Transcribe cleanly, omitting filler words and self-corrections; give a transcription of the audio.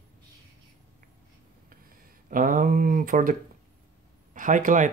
For the Haikelite